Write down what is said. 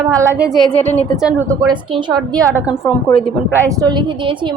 ভালো লাগে, যে যেটা নিতে চান দ্রুত করে স্ক্রিনশট দিয়ে অর্ডার কনফার্ম করে দিবেন। প্রাইসটাও লিখে দিয়েছি।